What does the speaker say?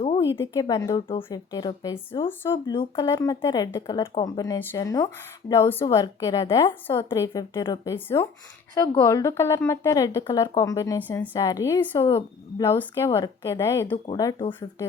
ಇದಕ್ಕೆ ಬಂದು ₹250. So blue colour ಮತ್ತು red colour combination blouse work ಇರೋದೆ. So ₹350. So gold colour ಮತ್ತು red colour combination sari. So ಬ್ಲೌಸ್ಗೆ work ಇದೆ. ಇದು ಕೂಡ 250.